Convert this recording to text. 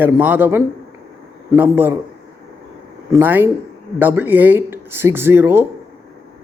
Madhavan, number 98860.